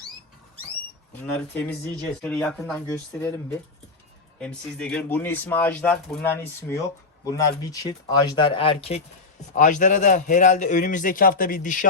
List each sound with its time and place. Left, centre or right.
2.2 s speech: centre
4.4 s a man's voice: centre; by 11.9 s left